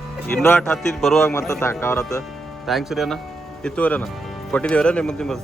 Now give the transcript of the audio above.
ಇನ್ನೂ ಅಟ್ ಹತ್ತಿದ್ ಬರುವಾಗ ಮತ್ತೆ ಹಾಕಾವ್ರತ. Thanks ರೀ ಅಣ್ಣ. ಇತ್ತು ಅಣ್ಣ, ಕೊಟ್ಟಿದ್ದೀವ್ರ ನಿಮ್ಮ.